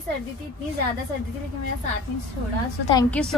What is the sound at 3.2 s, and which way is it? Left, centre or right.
Speech, centre.